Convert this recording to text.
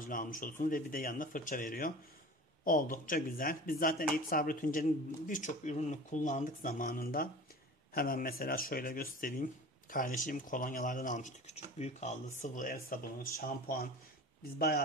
Almış olursunuz ve bir de yanına fırça veriyor. Oldukça güzel. Biz zaten Eyüp Sabri Tuncer'in birçok ürününü kullandık zamanında. Hemen mesela şöyle göstereyim. Kardeşim kolonyalardan almıştı. Küçük büyük aldı. Sıvı el sabunu, şampuan. Biz bayağı